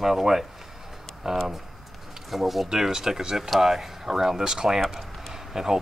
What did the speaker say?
Out of the way. And what we'll do is take a zip tie around this clamp and hold